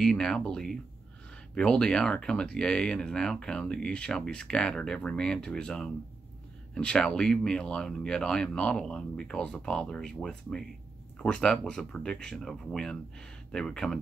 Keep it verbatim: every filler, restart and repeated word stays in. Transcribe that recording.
Ye now believe? Behold, the hour cometh, yea, and is now come, that ye shall be scattered, every man to his own, and shall leave me alone, and yet I am not alone, because the Father is with me. Of course, that was a prediction of when they would come.